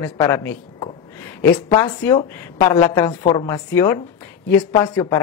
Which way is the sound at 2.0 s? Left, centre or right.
Centre.